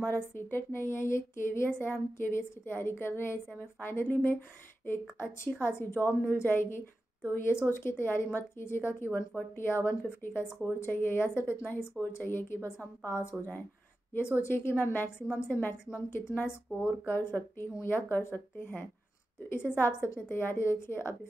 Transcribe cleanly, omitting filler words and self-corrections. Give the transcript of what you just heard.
हमारा सीटेट नहीं है, ये KVS है। हम KVS की तैयारी कर रहे हैं, इससे हमें फाइनली में एक अच्छी खासी जॉब मिल जाएगी। तो ये सोच के तैयारी मत कीजिएगा कि 140 या 150 का स्कोर चाहिए या सिर्फ इतना ही स्कोर चाहिए कि बस हम पास हो जाएं। ये सोचिए कि मैं मैक्सिमम से मैक्सिमम कितना स्कोर कर सकती हूँ या कर सकते हैं। तो इस हिसाब से अपनी तैयारी रखिए। अभी।